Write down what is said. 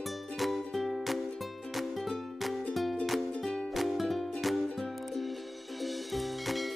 (no speech)